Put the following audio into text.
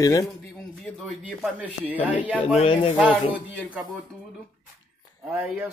Né? Um dia, 2 dias para mexer. Aí agora não é negócio. Parou o dinheiro, acabou tudo. Aí eu.